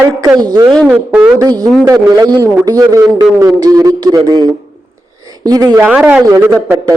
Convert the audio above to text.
வாழ்க்கை ஏன் இப்போது இந்த நிலையில் முடிய வேண்டும் என்று இருக்கிறது? இது யாரால் எழுதப்பட்டது?